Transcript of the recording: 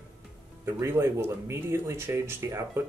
The relay will immediately change the output